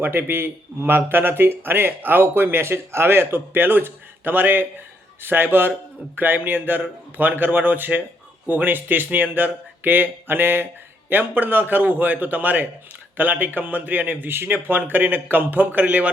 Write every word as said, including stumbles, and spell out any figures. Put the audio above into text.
OTP માગતા નથી. અને આવો કોઈ મેસેજ આવે તો પહેલું જ તમારે સાયબર ક્રાઇમની અંદર ફોન કરવાનો છે ઓગણીસ ત્રીસની અંદર કે અને એમ પણ ન કરવું હોય તો તમારે તલાટી કમ મંત્રી અને વીસીને ફોન કરીને કન્ફર્મ કરી લેવાનું.